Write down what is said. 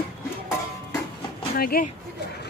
ಹಾಗೆ.